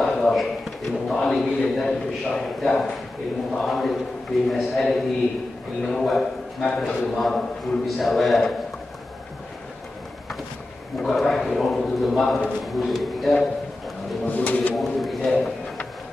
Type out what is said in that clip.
11 المتعلق به اللي داخل في الشرح بتاعه، المتعلق بمسألة إيه؟ اللي هو مركز المرأة والمساواة، مكافحة العنف ضد المرأة، اللي موجود في الكتاب، الموجود اللي موجود في الكتاب.